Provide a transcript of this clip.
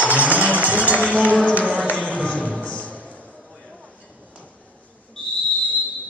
We will now turn the game over to our game officials.